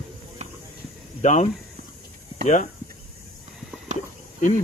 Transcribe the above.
Down. Yeah. In.